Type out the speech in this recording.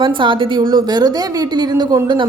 സാധ്യതയുള്ളൂ. വെറുതെ വീട്ടിലിരുന്നു കൊണ്ട്.